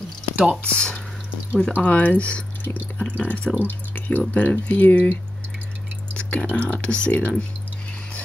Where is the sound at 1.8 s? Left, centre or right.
Left.